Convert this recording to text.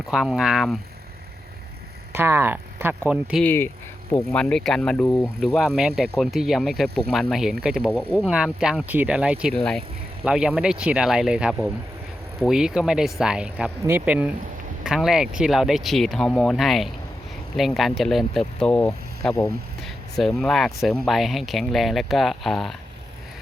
ความงาม ถ้าคนที่ปลูกมันด้วยกันมาดู หรือว่าแม้แต่คนที่ยังไม่เคยปลูกมันมาเห็น ก็จะบอกว่าโอ้งามจังฉีดอะไรฉีดอะไร เรายังไม่ได้ฉีดอะไรเลยครับผม ปุ๋ยก็ไม่ได้ใส่ครับ นี่เป็นครั้งแรกที่เราได้ฉีดฮอร์โมนให้ เร่งการเจริญเติบโตครับผม เสริมรากเสริมใบให้แข็งแรงแล้วก็